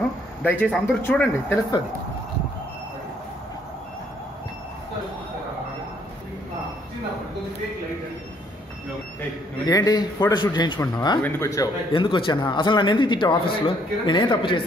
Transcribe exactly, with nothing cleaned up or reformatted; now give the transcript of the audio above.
దయచేసి అందరూ చూడండి, తెలుస్తుంది. ఏంటి ఫోటోషూట్ చేయించుకుంటున్నావా? ఎందుకు వచ్చావు? ఎందుకు వచ్చానా? అసలు నన్ను ఎందుకు తిట్టావు ఆఫీస్లో? నేనేం తప్పు చేశాను?